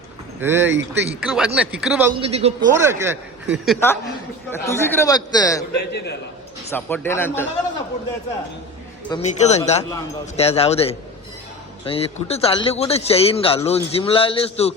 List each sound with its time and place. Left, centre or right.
0.4 s a man's voice: centre
3.8 s speech: centre
5.7 s a man's voice: left
6.7 s speech: centre
9.0 s speech: centre